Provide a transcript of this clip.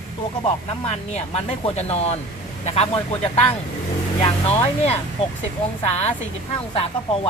ตัวกระบอกน้ำมันเนี่ยมันไม่ควรจะนอนนะครับมันควรจะตั้งอย่างน้อยเนี่ย 60 องศา 45 องศาก็พอไหว